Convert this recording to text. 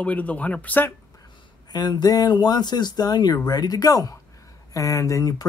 The way to the 100%. And then once it's done, you're ready to go. And then you